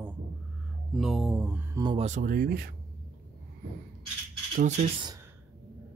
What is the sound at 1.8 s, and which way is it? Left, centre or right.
Speech, right.